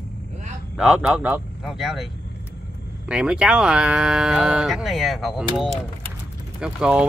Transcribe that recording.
Được, được, được. Nấu cháo đi. Này mới cháo à. Cháo trắng này nha, hột khô. Cháo cô.